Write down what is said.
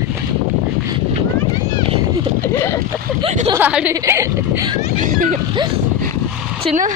Chinnu.